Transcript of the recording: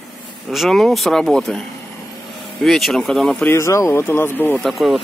Жену с работы вечером, когда она приезжала, вот у нас был вот такой вот.